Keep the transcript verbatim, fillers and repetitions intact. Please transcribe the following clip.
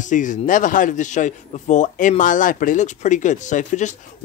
Season. Never heard of this show before in my life, but it looks pretty good. So for just